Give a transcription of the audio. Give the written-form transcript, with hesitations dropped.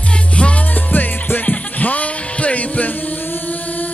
Home baby, home baby.